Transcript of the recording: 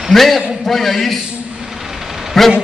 Nem acompanha isso.